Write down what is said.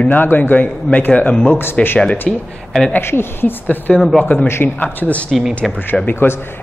Now going to go make a milk speciality, and it actually heats the thermoblock of the machine up to the steaming temperature, because